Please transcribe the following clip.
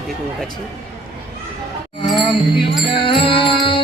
हळदी कुंकाची.